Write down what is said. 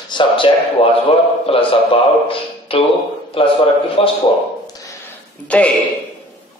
Subject was were plus about to plus verb की first form. They.